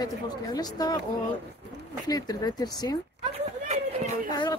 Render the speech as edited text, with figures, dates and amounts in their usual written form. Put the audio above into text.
Fólki á lista og flytur þau til sín. Og það eru.